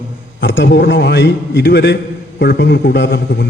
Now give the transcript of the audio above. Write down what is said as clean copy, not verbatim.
അർത്ഥപൂർണമായി ഇതുവരെ കുഴപ്പങ്ങൾ കൂടാതെ നമുക്ക് മുന്നോട്ട്.